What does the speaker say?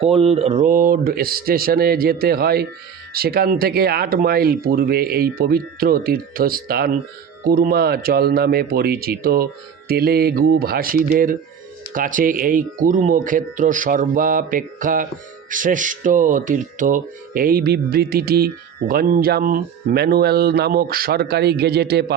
কোল road স্টেশনে যেতে হয়। সেখান থেকে 8 মাইল পূর্বে এই পবিত্র তীর্থস্থান কুর্মাচল নামে পরিচিত। তেলেগু ভাষীদের কাছে এই কূর্মক্ষেত্র সর্বাপেক্ষা শ্রেষ্ঠ তীর্থ। এই বিবৃতিটি গঞ্জাম ম্যানুয়াল নামক সরকারি গেজেটে।